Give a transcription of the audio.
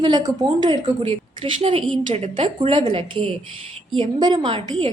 விளக்கு போன்ற இருக்கக்கூடிய கிருஷ்ணரை ஈன்றெடுத்த குலவிளக்கே. எம்பெருமாட்டி.